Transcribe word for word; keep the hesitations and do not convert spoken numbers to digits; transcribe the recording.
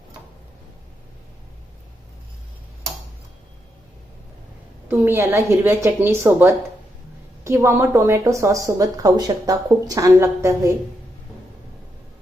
तुम्ही याला हिरव्या चटणीसोबत किंवा मग टोमॅटो सॉससोबत खाऊ शकता, खूप छान लागतं हे.